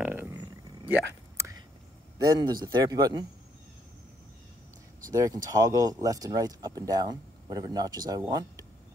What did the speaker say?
Yeah. Then there's the therapy button. So there I can toggle left and right, up and down, whatever notches I want.